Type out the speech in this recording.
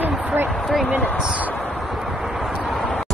In 3 minutes.